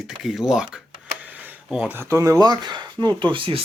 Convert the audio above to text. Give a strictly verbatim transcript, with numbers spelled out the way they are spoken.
Такий лак. От, а то не лак, ну то всі.